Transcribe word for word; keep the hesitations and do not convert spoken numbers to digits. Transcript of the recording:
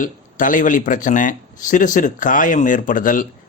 தலைவலி பிரச்சனை, சிறு சிறு காயம் ஏற்படுதல்.